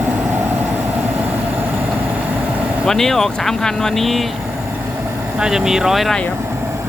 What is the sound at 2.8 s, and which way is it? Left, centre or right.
Speech, centre.